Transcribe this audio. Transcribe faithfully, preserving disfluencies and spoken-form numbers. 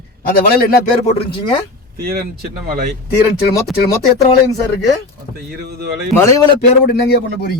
அந்த வளையல என்ன பேர் போட்டுருந்துச்சிங்க? தீரன் சின்னமலை. தீரன் சின்ன. மொத்தம் மொத்தம் எத்தனை வளைவுங்க சார் இருக்கு? மொத்தம் இருபது வளைவு. வளைவுல பேர் போட்டு என்னங்க பண்ண போறீங்க?